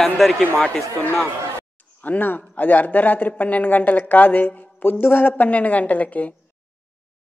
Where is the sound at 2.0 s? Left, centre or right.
Left.